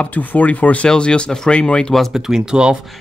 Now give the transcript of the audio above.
Up to 44 Celsius, the frame rate was between 12